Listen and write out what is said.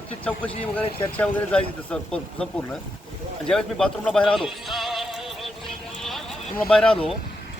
चौकशी वगैरे चर्चा वगैरे झाली तिथं संपूर्ण. आणि ज्यावेळेस मी बाथरूमला बाहेर आलो.